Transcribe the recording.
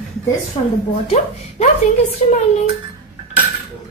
This from the bottom, nothing is remaining.